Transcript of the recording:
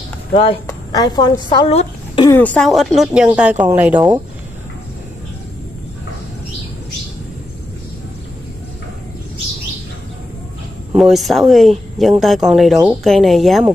Rồi iPhone 6 Plus 6S Plus dân tay còn đầy đủ. 16 GB, dân tay còn đầy đủ. Cây này giá.